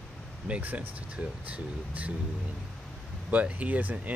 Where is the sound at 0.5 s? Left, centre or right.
Right.